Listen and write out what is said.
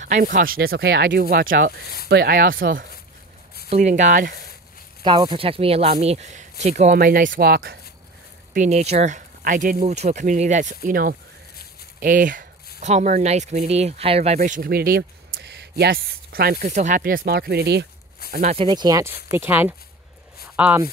I'm cautious, okay? I do watch out, but I also believe in God. God will protect me, allow me to go on my nice walk, be in nature. I did move to a community that's, you know, a calmer, nice community, higher vibration community. Yes, crimes can still happen in a smaller community. I'm not saying they can't. They can.